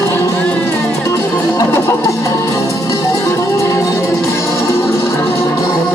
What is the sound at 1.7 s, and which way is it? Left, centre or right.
Music, left.